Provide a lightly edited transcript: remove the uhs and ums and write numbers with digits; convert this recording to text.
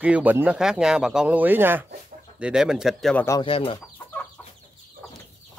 Kêu bệnh nó khác nha, bà con lưu ý nha. Để mình xịt cho bà con xem nè.